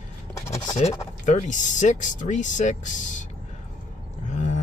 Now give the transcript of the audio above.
That's it. 36, 3, 6.